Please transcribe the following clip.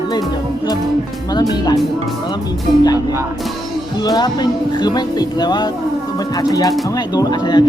เล่นกับเพื่อนมันต้องมีหลายวงมันต้องมีวงใหญ่ด้วย คือแล้วไม่คือไม่ติดเลยว่ามันอาชญาเอาง่ายโดนอาชญา